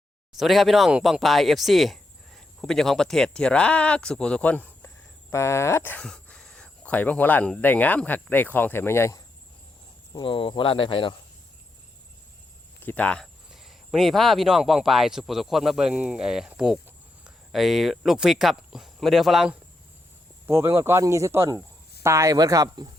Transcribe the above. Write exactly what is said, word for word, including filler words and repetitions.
สวัสดีครับพี่น้องป้องปาย FC ผู้เป็นเจ้าของประเทศที่รักสุภูสุคน ปาด ข่อยบางหัวล้านได้งามคักได้คลองแถมไม่ใหญ่ โอ้หัวล้านได้ไผเนาะ กีตา วันนี้พาพี่น้องป้องปายสุภูสุคนมาเบิงไอ้ปลูก ไอ้ลูกฟิกครับมาเดือฝรั่ง ปลูกเป็นก้อนยี่สิบต้นตายหมดครับ